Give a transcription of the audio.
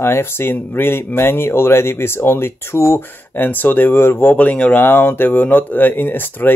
I have seen really many already with only two, and so they were wobbling around. They were not in a straight.